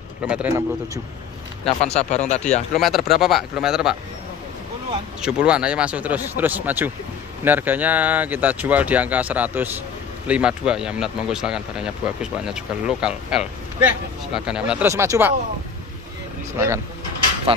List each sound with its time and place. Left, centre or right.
0.3 s speech: centre
2.0 s speech: left
2.7 s speech: centre
5.2 s speech: centre
16.5 s speech: centre